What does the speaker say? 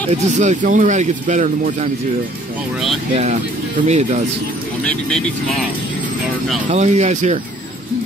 It's just like the only ride it gets better the more times you do it. So. Oh, really? Yeah. For me, it does. Well, maybe tomorrow. Or no. How long are you guys here?